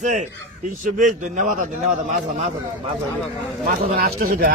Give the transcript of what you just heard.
320। ধন্যবাদ, ধন্যবাদ। মাছ মাছ মাছ মাছ 800 টাকা।